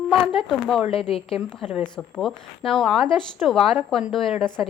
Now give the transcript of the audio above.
ಅಂದರೆ ತುಂಬ ಒಳ್ಳೆಯದು ಈ ಕೆಂಪು ಹರಿವೆ ಸೊಪ್ಪು. ನಾವು ಆದಷ್ಟು ವಾರಕ್ಕೊಂದು ಎರಡು ಸರಿ.